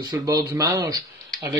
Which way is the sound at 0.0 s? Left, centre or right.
Right.